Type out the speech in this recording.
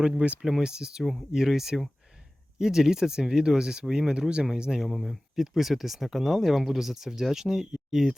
Боротьби з плямистістю ірисів. І діліться цим відео зі своїми друзями і знайомими. Підписуйтесь на канал, я вам буду за це вдячний. І